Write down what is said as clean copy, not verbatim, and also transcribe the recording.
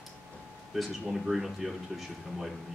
This is one agreement. The other two should come later in the